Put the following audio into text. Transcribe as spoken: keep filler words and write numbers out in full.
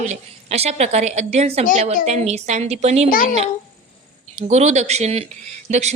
अशा प्रकारे अध्ययन संपल्यावर त्यांनी सांदीपनी मुनींना गुरुदक्षिण दक्षिणा.